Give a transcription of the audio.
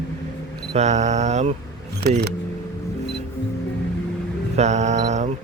สาม สี่ สาม